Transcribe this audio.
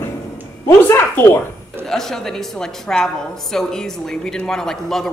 What was that for? A show that needs to like travel so easily. We didn't want to like lug.